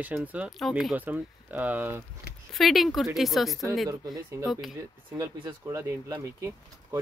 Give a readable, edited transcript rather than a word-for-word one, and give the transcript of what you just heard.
మీకోసం ఫీడింగ్ కుర్తీస్ వస్తుంది. దొరుకుతుంది. సింగిల్ పీసెస్ కూడా దీంట్లో మీకు.